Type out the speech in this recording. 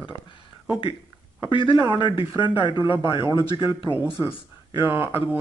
Okay, അപ്പൊ ഇതിലാണ് different ആയിട്ടുള്ള ബയോളജിക്കൽ പ്രോസസ്, അതുപോലെ.